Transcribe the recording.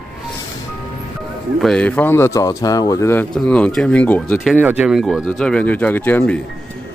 北方的早餐，我觉得这种煎饼果子，天津叫煎饼果子，这边就叫个煎饼。